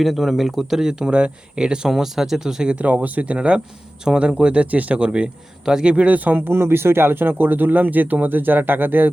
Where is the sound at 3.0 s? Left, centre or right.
Right.